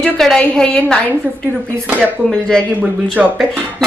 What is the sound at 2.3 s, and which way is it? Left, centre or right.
Speech, centre.